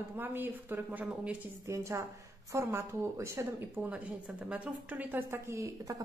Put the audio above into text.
Albumami, w których możemy umieścić zdjęcia formatu 7,5 na 10 cm, czyli to jest taka